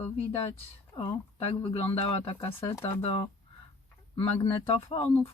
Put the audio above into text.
Widać, o, tak wyglądała ta kaseta do magnetofonów.